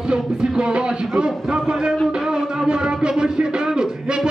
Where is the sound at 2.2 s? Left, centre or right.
Centre.